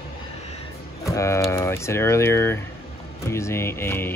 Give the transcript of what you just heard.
Like I said earlier, using a